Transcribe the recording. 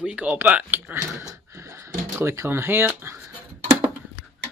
We go back, click on here.